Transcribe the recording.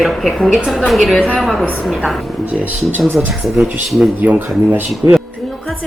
이렇게 공기청정기를 사용하고 있습니다. 이제 신청서 작성해 주시면 이용 가능하시고요. 등록하지.